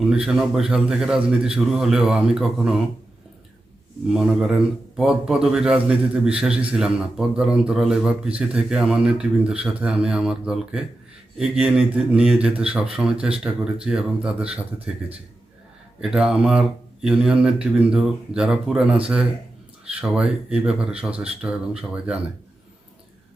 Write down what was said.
1990 সাল থেকে রাজনীতি শুরু হলেও আমি কখনো মনে করেন পদ পদবীর রাজনীতিতে বিশ্বাসী ছিলাম না। পদ্মার অন্তরালে বা পিছিয়ে থেকে আমার নেতৃবৃন্দের সাথে আমি আমার দলকে এগিয়ে নিয়ে যেতে সবসময় চেষ্টা করেছি এবং তাদের সাথে থেকেছি। এটা আমার ইউনিয়ন নেতৃবৃন্দ যারা পুরান আছে সবাই এই ব্যাপারে সচেষ্ট এবং সবাই জানে।